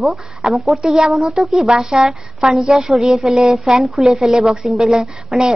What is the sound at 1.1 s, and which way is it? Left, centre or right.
A woman's voice, centre.